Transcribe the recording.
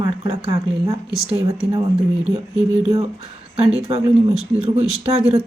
ಮಾಡ್ಕೊಳಕ್ಕಾಗಲಿಲ್ಲ. ಇಷ್ಟೇ ಇವತ್ತಿನ ಒಂದು ವಿಡಿಯೋ. ಈ ವಿಡಿಯೋ ಖಂಡಿತವಾಗ್ಲೂ ನಿಮ್ಮ ಎಲ್ರಿಗೂ ಇಷ್ಟ ಆಗಿರುತ್ತೆ.